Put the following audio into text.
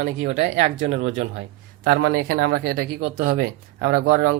মানে কি ওটা একজনের ওজন হয়। তার মানে এখানে আমরা এটা কি করতে হবে, আমরা গড়ের অঙ্ক।